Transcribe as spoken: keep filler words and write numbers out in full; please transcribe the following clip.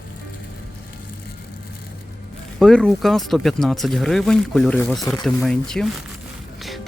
Перука сто п'ятнадцять гривень, кольори в асортименті.